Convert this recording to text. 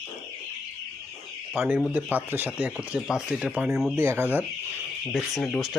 পানির মধ্যে পাত্রের সাথে একত্রে 5 লিটার পানির মধ্যে 1000 ভ্যাকসিনের ডোজটা।